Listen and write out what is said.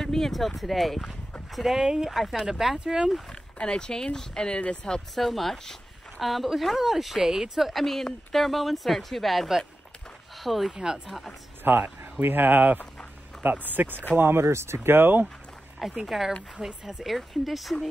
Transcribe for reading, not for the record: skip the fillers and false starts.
Me until today. Today I found a bathroom and I changed, and it has helped so much. But we've had a lot of shade, so I mean, there are moments that aren't too bad, but holy cow, it's hot. It's hot. We have about 6 kilometers to go. I think our place has air conditioning.